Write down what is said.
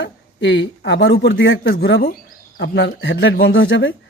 এই আবার উপর দিকে এক পেজ ঘোরাবো, আপনার হেডলাইট বন্ধ হয়ে যাবে।